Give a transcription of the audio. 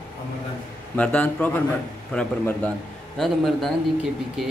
Mardan. Mardan proper Mardan. دا د مردان دی، KPK.